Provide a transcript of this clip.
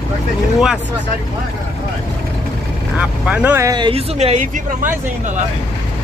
Nossa. Rapaz, não, é isso mesmo, aí vibra mais ainda lá.